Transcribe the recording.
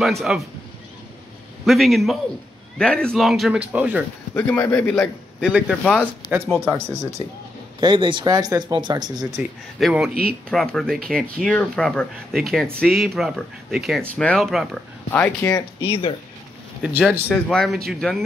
Months of living in mold. That is long-term exposure. Look at my baby, like they lick their paws, that's mold toxicity. Okay, they scratch, that's mold toxicity. They won't eat proper, they can't hear proper, they can't see proper, they can't smell proper. I can't either. The judge says, why haven't you done